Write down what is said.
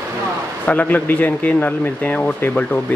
अलग अलग डिजाइन के नल मिलते हैं और टेबल टॉप भी।